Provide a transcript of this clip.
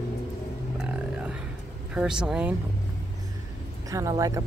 Purslane, kind of like a